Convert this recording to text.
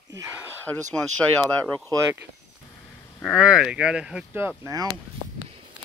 I just want to show y'all that real quick. Alright, I got it hooked up now.